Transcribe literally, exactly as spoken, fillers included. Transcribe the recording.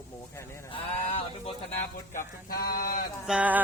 หมูแค่นี้นะ อ้าวอนุโมทนาบุญกับทุกท่าน สา